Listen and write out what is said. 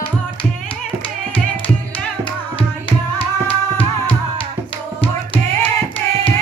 कोठे ते।